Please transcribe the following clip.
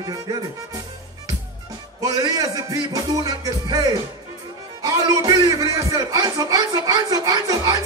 You can get it. But lazy people do not get paid. All who believe in yourself, hands up, hands up, hands up, hands up, hands.